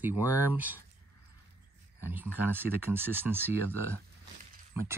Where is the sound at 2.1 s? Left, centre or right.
Centre.